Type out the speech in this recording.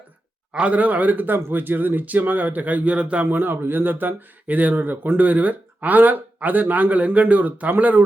ஆதரவு அவருக்கு தான் போச்சுறது. நிச்சயமாக அவற்றை கை உயரத்தான் வேணும். அப்படி உயர்ந்தத்தான் இதை கொண்டு வருவர். ஆனால் அதை நாங்கள் எங்கண்டு ஒரு தமிழர்.